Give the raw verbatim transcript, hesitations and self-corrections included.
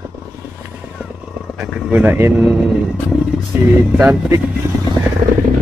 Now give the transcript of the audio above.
Aku gunain si cantik.